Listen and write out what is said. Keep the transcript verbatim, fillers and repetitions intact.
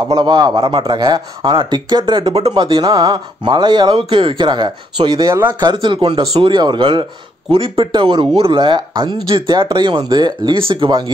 அவ்வளவா வரமாட்டாங்க. ஆனால் டிக்கெட் ரேட்டு மட்டும் பார்த்தீங்கன்னா மலை அளவுக்கு விற்கிறாங்க. ஸோ இதையெல்லாம் கருத்தில் கொண்ட சூர்யா அவர்கள் குறிப்பிட்ட ஒரு ஊரில் அஞ்சு தேட்டரையும் வந்து லீஸுக்கு வாங்கி.